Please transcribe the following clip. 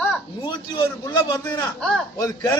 101 புள்ள பிறந்துக்கிறான். ஒரு.